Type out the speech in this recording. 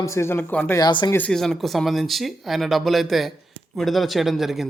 సీజన్కు అంటే యాసంగి సీజన్కు సంబంధించి ఆయన డబ్బులు అయితే విడుదల చేయడం జరిగింది.